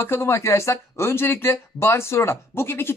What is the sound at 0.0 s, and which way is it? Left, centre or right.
Speech, left.